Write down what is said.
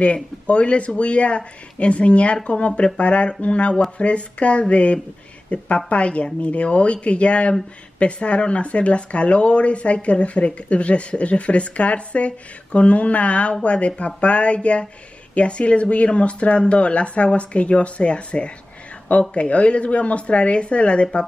Hoy les voy a enseñar cómo preparar un agua fresca de papaya. Mire, hoy que ya empezaron a hacer las calores, hay que refrescarse con una agua de papaya. Y así les voy a ir mostrando las aguas que yo sé hacer. Ok, hoy les voy a mostrar esta, la de papaya.